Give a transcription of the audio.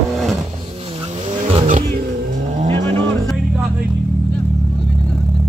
Menor 4, 7 nor sy die dag uit.